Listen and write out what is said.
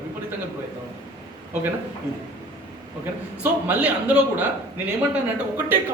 విపరీతంగా గ్రో అవుతూ ఉంటారు. ఓకేనా? ఇది ఓకేనా? సో మళ్ళీ అందులో కూడా నేను ఏమంటానంటే ఒకటే.